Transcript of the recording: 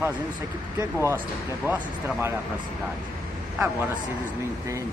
Fazendo isso aqui porque gosta de trabalhar para a cidade. Agora, se eles não entendem.